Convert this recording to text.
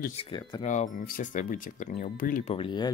Психологические травмы, все события, которые у нее были, повлияли.